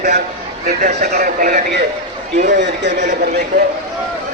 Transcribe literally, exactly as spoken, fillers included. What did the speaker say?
Bank ನಿರ್ದೇಶಕರು ಕಲಘಟಗಿ, ಇವರು ವೇದಿಕೆ ಮೇಲೆ ಬರಬೇಕು.